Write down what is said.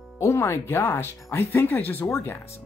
Oh my gosh, I think I just orgasmed.